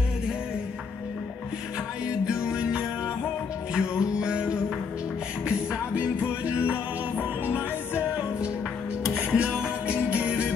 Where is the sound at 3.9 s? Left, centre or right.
Centre.